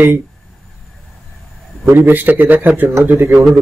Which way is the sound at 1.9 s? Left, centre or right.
Right.